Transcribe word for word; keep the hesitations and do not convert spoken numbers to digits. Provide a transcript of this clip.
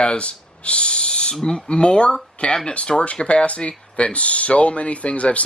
Has more cabinet storage capacity than so many things I've seen.